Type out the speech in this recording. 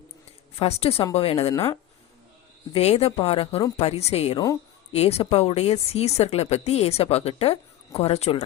First சம்பவம் என்னதுன்னா, வேத பாரகரும் பரிசேயரும் ஏசப்பாவுடைய சீசர்களை பற்றி ஏசப்பா கிட்ட குறை சொல்கிறாங்க.